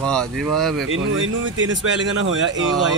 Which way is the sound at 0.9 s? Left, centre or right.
Right.